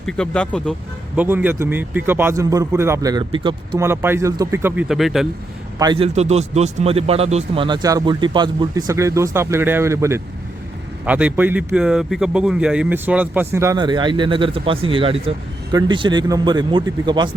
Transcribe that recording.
Pickup दाखवतो, बघून घ्या तुम्ही. पिकअप अजून भरपूर आहेत आपल्याकडे. पिकअप तुम्हाला पाहिजे तो पिकअप इथं भेटेल. पाहिजे तो दोस्त, दोस्तमध्ये बडा दोस्त म्हणा, चार बोल्टी, पाच बोल्टी, सगळे दोस्त आपल्याकडे अवेलेबल आहेत. आता ही पहिली पिकअप बघून घ्या. MS 16 passing राहणार आहे. अहिल्यानगरचं पासिंग आहे गाडीचं. कंडिशन एक नंबर आहे. मोठी पिकअप असणार.